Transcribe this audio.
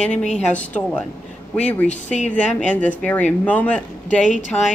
Enemy has stolen. We receive them in this very moment, day, time.